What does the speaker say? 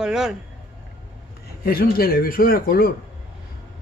Color. Es un televisor a color.